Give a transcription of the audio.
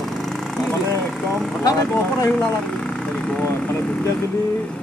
মানে একদম হঠাতে গহপুৰ আহি ওলালা। মানে তেতিয়া যদি।